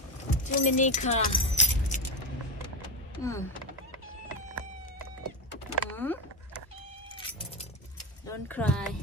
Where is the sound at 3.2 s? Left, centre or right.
Centre.